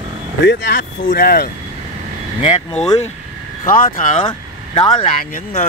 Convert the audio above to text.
Huyết áp phù nề, nghẹt mũi, khó thở, đó là những người.